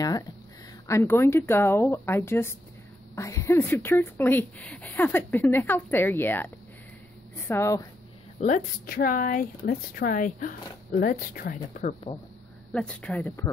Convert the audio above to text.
I'm going to go. I truthfully haven't been out there yet. So let's try the purple. Let's try the purple.